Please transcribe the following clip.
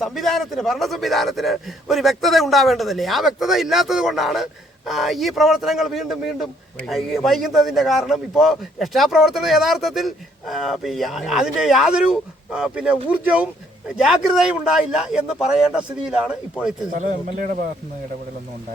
സംവിധാനത്തിന്, ഭരണ സംവിധാനത്തിന് ഒരു വ്യക്തത ഉണ്ടാവേണ്ടതല്ലേ? ആ വ്യക്തത ഇല്ലാത്തത് കൊണ്ടാണ് ഈ പ്രവർത്തനങ്ങൾ വീണ്ടും വീണ്ടും വൈകുന്നതിന്റെ കാരണം. ഇപ്പോൾ രക്ഷാപ്രവർത്തനം യഥാർത്ഥത്തിൽ അതിന്റെ യാതൊരു പിന്നെ ഊർജവും ജാഗ്രതയും ഉണ്ടായില്ല എന്ന് പറയേണ്ട സ്ഥിതിയിലാണ് ഇപ്പോൾ എത്തിയത്. പല MLAയുടെ ഭാഗത്തുനിന്ന് ഇടപെടലൊന്നും.